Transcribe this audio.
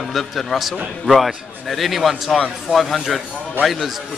Lived in Russell. Right. And at any one time, 500 whalers would